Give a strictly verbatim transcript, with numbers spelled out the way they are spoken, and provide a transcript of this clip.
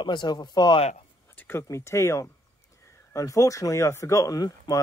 Myself a fire to cook me tea on. Unfortunately, I've forgotten my